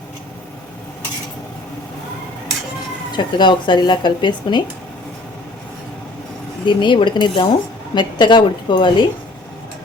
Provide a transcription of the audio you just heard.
చక్కగా ఒకసారి ఇలా కలిపేసుకుని దీన్ని ఉడకనిద్దాము. మెత్తగా ఉడికిపోవాలి.